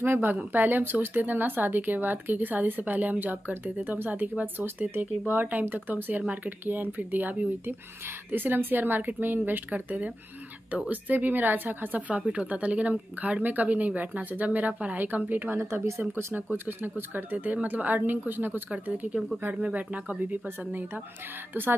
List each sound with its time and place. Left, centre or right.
0.0 s a woman's voice: right
16.3 s a woman's voice: right